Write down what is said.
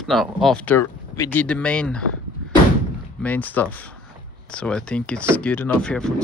Now, after we did the main stuff, so I think it's good enough here for